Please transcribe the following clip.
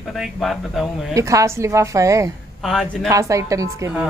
पता एक बात बताऊं मैं, ये खास लिफाफा है आज ना खास आइटम्स के लिए।